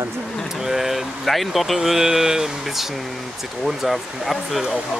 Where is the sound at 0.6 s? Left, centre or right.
Centre.